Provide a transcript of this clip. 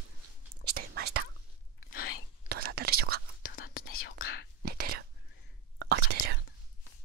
してみました。はい。どうだったでしょうか？どうだったでしょうか？寝てる？起きてる？